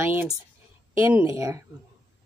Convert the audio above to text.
Giants in there.